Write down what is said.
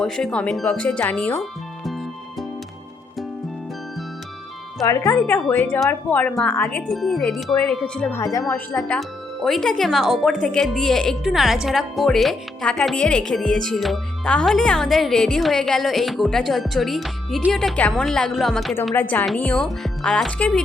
অবশ্যই কমেন্ট বক্সে জানিও। তরকারিটা হয়ে যাওয়ার পর মা আগে থেকেই রেডি করে রেখেছিল ভাজা মশলাটা, ওইটাকে মা ওপর থেকে দিয়ে একটু নাড়াচাড়া করে ঢাকা দিয়ে রেখে দিয়েছিল। তাহলে আমাদের রেডি হয়ে গেল এই গোটা চচ্চড়ি। ভিডিওটা কেমন লাগলো আমাকে তোমরা জানিও। আর আজকের